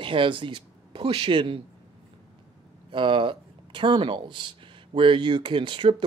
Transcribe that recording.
Has these push-in terminals where you can strip the